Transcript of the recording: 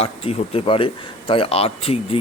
ঘাটতি হতে পারে। তাই আর্থিক দিক।